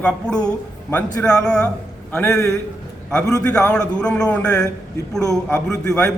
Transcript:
ఒకప్పుడు మంచిర్యాల అనేది అభివృద్ధికి ఆవిడ దూరంలో ఉండే, ఇప్పుడు అభివృద్ధి వైపు.